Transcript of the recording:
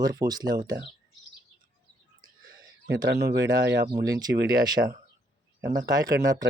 पोचल्या होत्या. मित्रांनो, वेडा या मुलींची वेडी आशा, यांना काय करणार?